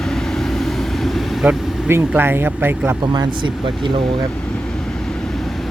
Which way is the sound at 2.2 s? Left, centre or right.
Right.